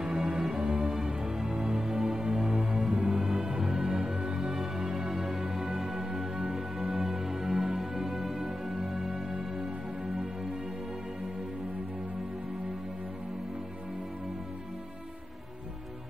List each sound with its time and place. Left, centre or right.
0.0 s music: right